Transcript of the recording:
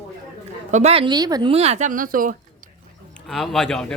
พอบ้านวีเพิ่นเมื่อซ้ำเนาะโซ อ้าวว่าหยอกเด้อ